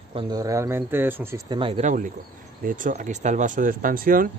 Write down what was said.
Cuando realmente es un sistema hidráulico. De hecho, aquí está el vaso de expansión.